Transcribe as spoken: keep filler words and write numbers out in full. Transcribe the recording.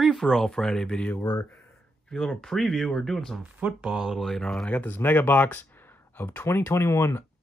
Free for All Friday video. We're give you a little preview. We're doing some football a little later on. I got this mega box of twenty twenty-one.